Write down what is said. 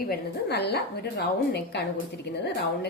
വരുന്നത് നല്ല ഒരു റൗണ്ട് നെക്കാണ് കൊടുത്തിരിക്കുന്നത്. റൗണ്ട്.